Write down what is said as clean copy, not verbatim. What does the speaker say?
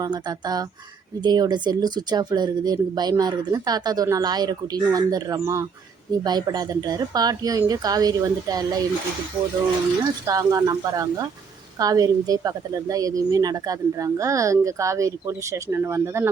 வாங்க தாத்தா, விஜயோட செல்லு சுவிட்ச் ஆஃபில் இருக்குது, எனக்கு பயமாக இருக்குதுன்னு. தாத்தா அது ஒரு நாள் ஆயிரம் கூட்டின்னு வந்துடுறம்மா, நீ பயப்படாதன்றாரு. பாட்டியும் இங்கே காவேரி வந்துட்டா இல்லை, எனக்கு இது போதும்னு ஸ்ட்ராங்காக நம்புகிறாங்க. காவேரி விஜய் பக்கத்தில் இருந்தால் எதுவுமே நடக்காதுன்றாங்க. இங்கே காவேரி போலீஸ் ஸ்டேஷன் வந்ததை.